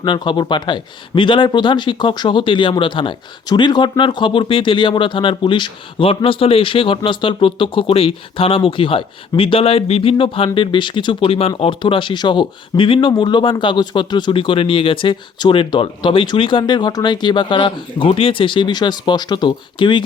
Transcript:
ঘটনার খবর পাঠায় বিদ্যালয়ের প্রধান শিক্ষক সহ তেলিয়ামুড়া থানায়। চুরির ঘটনার খবর পেয়ে তেলিয়ামুড়া থানার পুলিশ ঘটনাস্থলে এসে ঘটনাস্থল প্রত্যক্ষ করেই থানামুখী হয়। বিদ্যালয়ের বিভিন্ন ফান্ডের বেশ কিছু পরিমাণ অর্থরাশি সহ বিভিন্ন মূল্যবান কাগজপত্র চুরি করে নিয়ে গেছে চোরের দল। তবে এই চুরিকাণ্ডের ঘটনায় কে বা কারা ঘটিয়েছে সে বিষয়ে স্পষ্টত কেউই।